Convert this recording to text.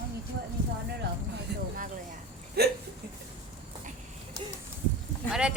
มีถ้วยมีช้อนด้วยเหรอไฮโซมากเลยอ่ะ มาได้.